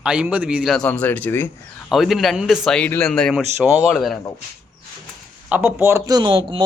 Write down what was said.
50 വീതിയിലാണ് സൺസൈഡ് അടിച്ചത്. അപ്പോൾ ഇതിന് രണ്ട് സൈഡിൽ എന്താ നമ്മൾ ഷോവാൾ വരാനുണ്ടാവും. അപ്പോൾ പുറത്ത് നോക്കുമ്പോൾ.